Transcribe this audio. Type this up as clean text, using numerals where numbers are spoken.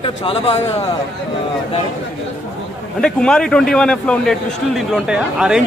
చాలా బాగా డైరెక్ట్. అంటే కుమారి 21F లో ఉండే ట్విస్టులు దీంట్లో ఉంటాయా? ఆ రేంజ్?